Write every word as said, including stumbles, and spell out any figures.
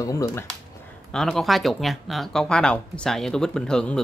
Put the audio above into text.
Cũng được nè. Nó, nó có khóa chuột nha, nó có khóa đầu, xài như tô vít bình thường cũng được.